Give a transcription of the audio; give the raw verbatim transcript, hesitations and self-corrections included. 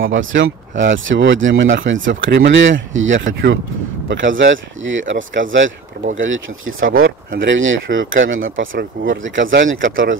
Обо всем. Сегодня мы находимся в Кремле, и я хочу показать и рассказать про Благовещенский собор, древнейшую каменную постройку в городе Казани, которая